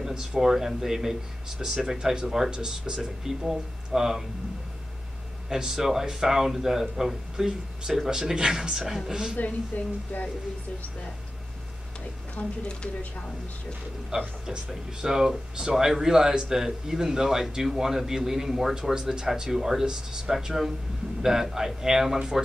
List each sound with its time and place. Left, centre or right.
0.0 s a sound: centre
0.4 s speech: centre
5.5 s speech: centre
9.4 s speech: left
12.4 s speech: left
14.4 s speech: centre